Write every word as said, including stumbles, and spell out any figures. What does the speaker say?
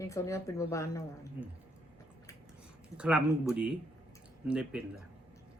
กินข้าวเหนียวเป็นเบาหวานนะหวาน คลำมันบ่ดี มันได้เป็นละ